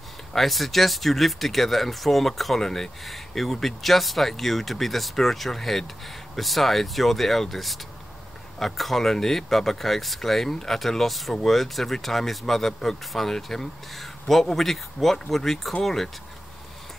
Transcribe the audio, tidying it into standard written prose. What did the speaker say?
I suggest you live together and form a colony. It would be just like you to be the spiritual head. Besides, you're the eldest. A colony, Babacar exclaimed, at a loss for words every time his mother poked fun at him. What would we call it?